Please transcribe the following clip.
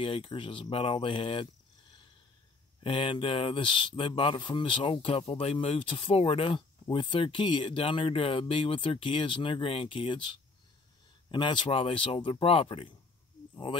Acres is about all they had. And they bought it from this old couple. They moved to Florida with their kid, down there to be with their kids and their grandkids. And that's why they sold their property. Well,